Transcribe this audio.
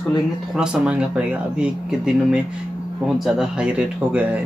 इसको लेंगे थोड़ा सा महंगा पड़ेगा, अभी के दिनों में बहुत ज़्यादा हाई रेट हो गया है।